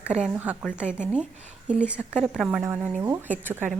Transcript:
ಸಕ್ಕರೆಯನ್ನು ಹಾಕ್ಕೊಳ್ತಾ ಇದ್ದೇನೆ. ಇಲ್ಲಿ ಸಕ್ಕರೆ ಪ್ರಮಾಣವನ್ನು ನೀವು ಹೆಚ್ಚು ಕಡಿಮೆ.